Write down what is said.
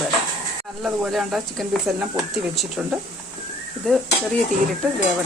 നല്ലതുപോലെ കണ്ട ചിക്കൻ പീസെല്ലാം പൊത്തി വെച്ചിട്ടുണ്ട്. ഇത് ചെറിയ തീയിലിട്ട് വേവട്ടെ.